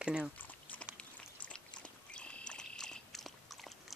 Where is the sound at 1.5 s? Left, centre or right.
Centre.